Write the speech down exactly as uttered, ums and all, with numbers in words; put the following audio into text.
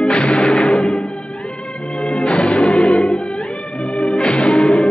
(no speech)